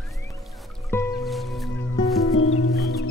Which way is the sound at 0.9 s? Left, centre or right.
Centre.